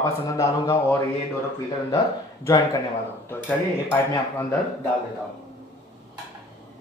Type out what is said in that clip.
वापस अंदर डालूंगा और ये दोनों फिल्टर अंदर ज्वाइन करने वाला हूँ। तो चलिए ये पाइप में आपको अंदर डाल देता हूँ।